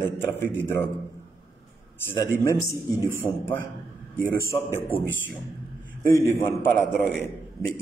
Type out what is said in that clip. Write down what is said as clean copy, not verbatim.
Le trafic de drogue. C'est-à-dire, même s'ils ne font pas, ils reçoivent des commissions. Eux, ils ne vendent pas la drogue, hein, mais